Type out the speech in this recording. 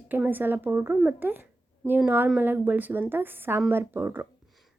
Chicken masala powder ಮತ್ತು ನೀವು ನಾರ್ಮಲಾಗಿ ಬಳಸುವಂಥ ಸಾಂಬಾರು ಪೌಡ್ರು.